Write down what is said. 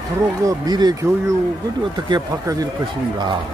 앞으로 그 미래 교육은 어떻게 바꿔질 것인가.